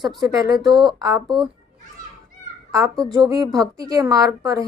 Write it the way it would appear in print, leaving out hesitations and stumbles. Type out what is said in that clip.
सबसे पहले तो आप जो भी भक्ति के मार्ग पर।